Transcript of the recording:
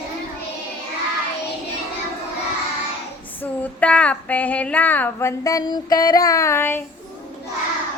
સૂતા પહેલા વંદન કરાય.